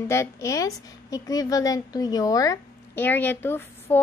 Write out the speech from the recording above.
That is equivalent to your area to